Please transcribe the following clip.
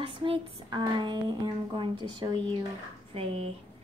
Classmates, I am going to show you the